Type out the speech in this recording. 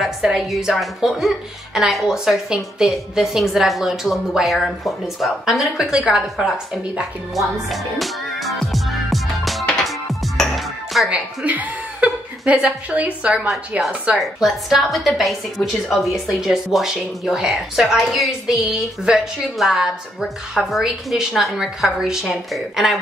Products that I use are important, and I also think that the things that I've learned along the way are important as well. I'm gonna quickly grab the products and be back in 1 second. Okay. There's actually so much here. So let's start with the basics, which is obviously just washing your hair. So I use the VertueLabs Recovery Conditioner and Recovery Shampoo, and I